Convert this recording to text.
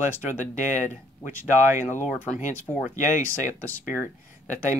Blessed are the dead which die in the Lord from henceforth. Yea, saith the Spirit, that they